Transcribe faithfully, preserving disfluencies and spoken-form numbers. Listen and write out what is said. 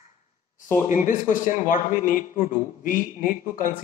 So in this question, what we need to do, we need to consider